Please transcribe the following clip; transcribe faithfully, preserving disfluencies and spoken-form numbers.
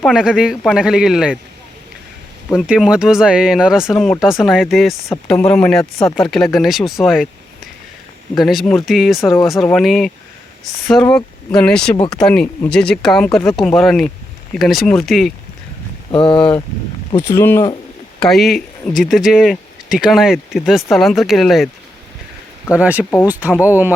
पाण्याखाली पाण्याखाली गेलेले आहेत. पण ते महत्त्वाचं आहे. येणारा सण मोठा सण आहे, ते सप्टेंबर महिन्यात सात तारखेला गणेश उत्सव आहेत. गणेश मूर्ती सर्व सर्वांनी, सर्व गणेश भक्तांनी, म्हणजे जे काम करतात कुंभारांनी, ही गणेश मूर्ती अ, उचलून काही जिथे जे ठिकाण आहेत तिथं स्थलांतर केलेलं आहेत, कारण असे पाऊस थांबावं.